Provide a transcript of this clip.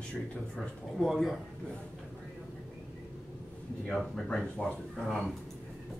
Street to the first pole. Well, yeah. Yeah, my brain just lost it.